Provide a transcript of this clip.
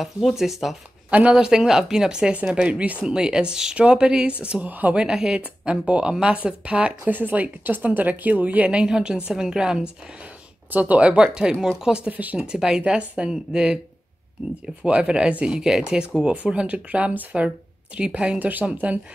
Loads of stuff. Another thing that I've been obsessing about recently is strawberries. So I went ahead and bought a massive pack. This is like just under a kilo, yeah, 907 grams. So I thought it worked out more cost efficient to buy this than the whatever it is that you get at Tesco, what, 400 grams for £3 or something.